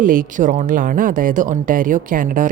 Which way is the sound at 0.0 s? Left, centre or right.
Right.